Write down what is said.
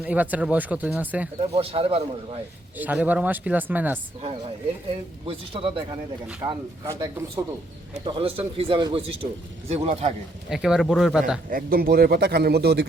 এই বাচ্চাটার বয়স কতদিন আছে? এটা বয়স 12.5 মাস ভাই। 12.5 মাস প্লাস মাইনাস। হ্যাঁ ভাই, এর বৈশিষ্ট্যটা দেখানে দেখেন, কানটা একদম ছোট, একটা হলস্টাইন ফ্রিজিয়ানের বৈশিষ্ট্য যেগুলো থাকে, একেবারে বড়ের পাতা। হ্যাঁ, একদম বোরের পাতা, কানের মধ্যে অধিক।